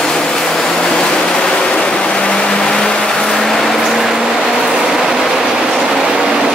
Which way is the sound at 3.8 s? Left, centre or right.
Centre.